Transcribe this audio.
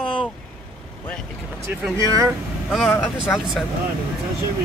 Wait, you cannot see from here. No, אל תיסע, אל תיסע. אני רוצה שהם.